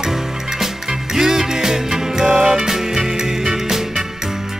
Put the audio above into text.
You didn't love me.